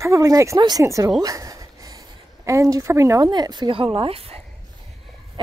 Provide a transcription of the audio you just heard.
Probably makes no sense at all. And you've probably known that for your whole life.